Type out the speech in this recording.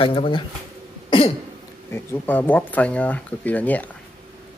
Phanh các bác nhé. Để giúp bóp phanh cực kỳ là nhẹ.